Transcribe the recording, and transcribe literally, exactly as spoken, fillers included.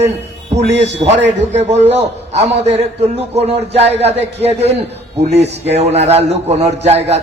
Police ঘরে ঢুকে বলল, আমাদের একটু লুকোনোর জায়গা দেখিয়ে দিন। পুলিশকে ওনারা লুকোনোর জায়গা।